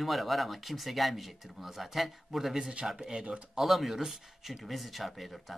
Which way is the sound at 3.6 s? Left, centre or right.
Centre.